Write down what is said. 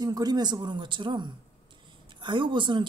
지금 그림에서 보는 것처럼 IO 버스는.